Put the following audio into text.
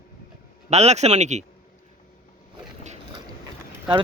ভাল লাগছে মানে কি?